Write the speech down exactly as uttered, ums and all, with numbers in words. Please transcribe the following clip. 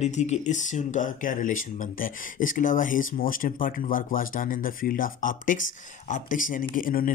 थी कि इससे उनका क्या रिलेशन बनता है। इसके अलावा his most important work was done in the field of optics। Optics यानी कि इन्होंने।